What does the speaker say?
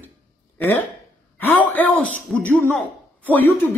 Eh? How else would you know? For you to be